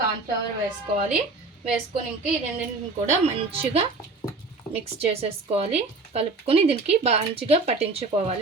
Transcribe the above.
Cornflour వేసుకోవాలి. వేసుకొని ఇంకా ఈ రెండింటిని కూడా మంచిగా మిక్స్ చేసేసుకోవాలి. కలుపుకొని దీనికి మంచిగా పట్టించుకోవాలి.